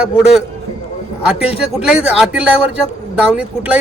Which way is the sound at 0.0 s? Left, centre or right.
Centre.